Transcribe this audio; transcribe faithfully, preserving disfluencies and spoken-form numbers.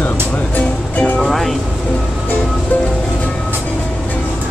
Alright.